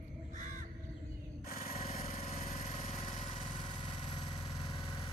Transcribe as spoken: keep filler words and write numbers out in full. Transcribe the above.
(no speech)